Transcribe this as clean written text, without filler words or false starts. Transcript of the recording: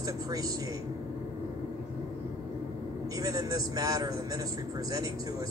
Appreciate, even in this matter, the ministry presenting to us.